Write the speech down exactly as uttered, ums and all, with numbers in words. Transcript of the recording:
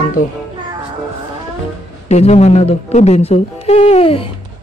Tuh. Denso mana tuh? Tuh Denso. Eh.